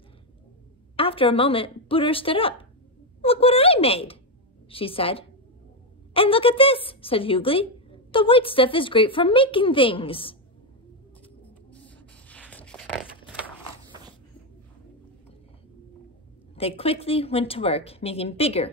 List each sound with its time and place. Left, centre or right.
0.9 s a woman's voice: centre
11.7 s a sound: centre
16.5 s a woman's voice: centre